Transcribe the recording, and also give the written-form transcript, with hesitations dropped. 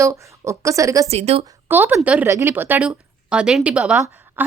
ఒక్కసారిగా సిద్ధు కోపంతో రగిలిపోతాడు. అదేంటి బావా?